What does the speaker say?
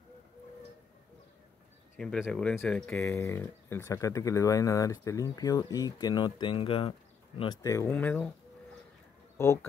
Siempre asegúrense de que el zacate que les vayan a dar esté limpio y que no esté húmedo o